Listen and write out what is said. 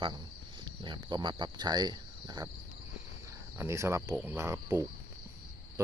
ฟัง นะครับก็มาปรับใช้นะครับ อันนี้สำหรับผมนะครับปลูก